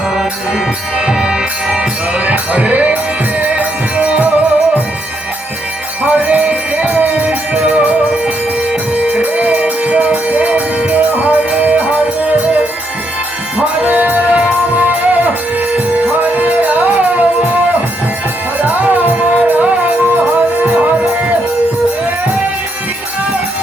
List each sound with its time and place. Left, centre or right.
0.9 s music: centre; by 3.7 s right
3.9 s music: centre
4.2 s music: right
6.0 s music: right
9.0 s music: right
13.8 s music: right
18.6 s music: right